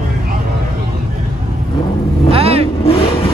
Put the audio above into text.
Hey.